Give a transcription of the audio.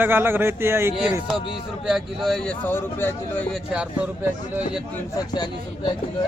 अलग अलग रहते या एक ही रहते? ये 120 रुपया किलो है, ये 100 रुपया किलो है, ये 400 रुपया किलो है, ये 340 रुपया किलो है।